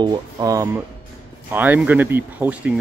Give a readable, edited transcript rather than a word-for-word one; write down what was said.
I'm going to be posting